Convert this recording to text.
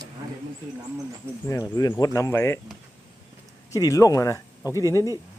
เดี๋ยวมันคือน้ำมัน เนี่ยล่ะพื้นหดน้ำไว้ ขี้ดินลงแล้วนะ เอาขี้ดินนี่นี่